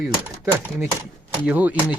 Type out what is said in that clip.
Та його і не.